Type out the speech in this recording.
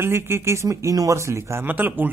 के केस में इनवर्स लिखा है, मतलब।